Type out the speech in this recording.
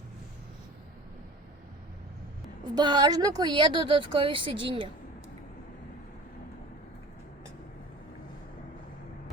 В багажнику є додаткові сидіння.